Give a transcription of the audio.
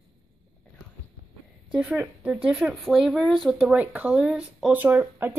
They're different flavors with the right colors. Also, I